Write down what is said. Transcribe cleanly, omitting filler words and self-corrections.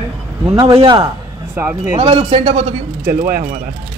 मुन्ना भैया। सामने। मुन्ना भाई, look centre both of you. जलवा है हमारा।